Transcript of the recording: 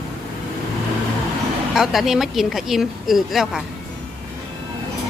เอาแต่นี่มากินค่ะอิ่มอืดแล้วค่ะ